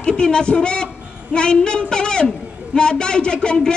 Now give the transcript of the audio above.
Iti nasurok nga 6 tawen nga adda idiay Kongreso.